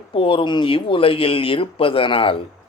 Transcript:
போரும் இவ்வுலகில் இருப்பதனால்.